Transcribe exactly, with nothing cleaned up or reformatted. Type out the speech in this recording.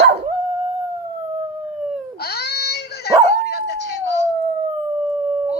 아이고, 잘해. 우리 감자 최고.